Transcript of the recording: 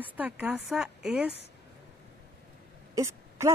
Esta casa es claro.